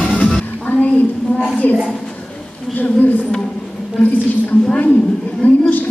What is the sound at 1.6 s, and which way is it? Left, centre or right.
Speech, left.